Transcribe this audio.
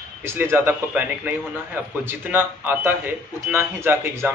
इसलिए ज़्यादा आपको पैनिक नहीं होना है, आपको जितना आता है उतना ही जाके एग्जाम।